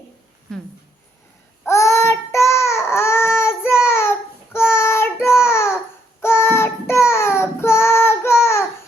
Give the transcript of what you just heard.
अ ट अ ज क ड क ट ख ग.